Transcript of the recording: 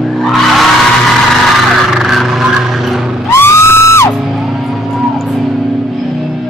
(no speech)